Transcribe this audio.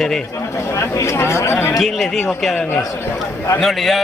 Esto? ¿Quién les dijo que hagan eso? No, la idea.